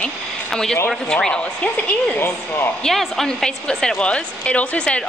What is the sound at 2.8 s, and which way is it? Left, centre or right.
A woman's voice, centre.